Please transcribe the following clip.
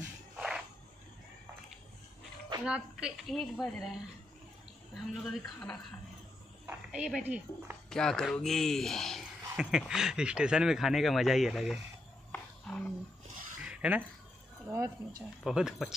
रात के 1 बज रहे हैं, हम लोग अभी खाना खा रहे हैं। आइए बैठिए। क्या करोगी? स्टेशन में खाने का मज़ा ही अलग है, है ना? बहुत मजा। बहुत मजा।